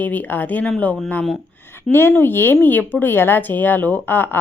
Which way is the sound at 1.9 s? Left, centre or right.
Left.